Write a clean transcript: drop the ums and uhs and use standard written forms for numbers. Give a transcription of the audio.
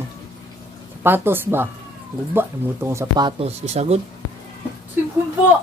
Sapatos ba? Guba na mo tong sapatos isagod. Siguba.